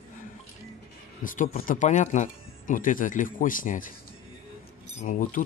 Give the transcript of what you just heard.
Стопор-то понятно, вот этот легко снять. А вот тут.